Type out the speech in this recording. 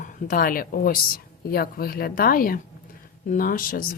Далі ось як виглядає наше з